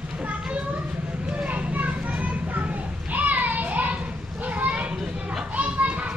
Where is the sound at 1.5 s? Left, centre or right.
Right.